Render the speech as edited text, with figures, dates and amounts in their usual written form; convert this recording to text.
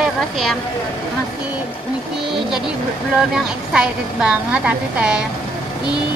Masih misi, jadi belum yang excited banget, tapi kayak.